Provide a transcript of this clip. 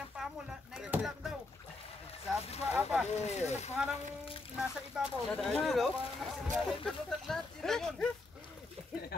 Ang paa mo, nylon lang daw. Sabi ko, aba, sino nagkuha ng nasa ibabaw? Ano lahat sila yun.